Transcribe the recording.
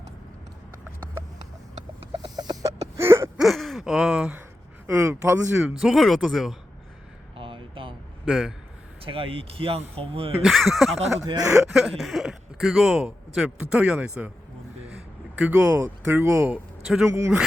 아, 받으신 소감이 어떠세요? 아, 일단 네. 제가 이 귀한 검을 받아도 돼야 할지. 그거 제 부탁이 하나 있어요. 뭔데? 그거 들고 최종 공명.